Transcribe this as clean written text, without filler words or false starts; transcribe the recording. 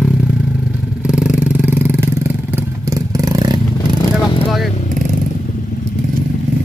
Ya, Bang, lagi.